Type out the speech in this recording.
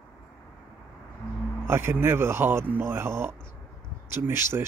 I can never harden my heart to miss this.